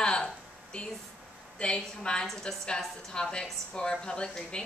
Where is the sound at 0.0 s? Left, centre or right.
Centre.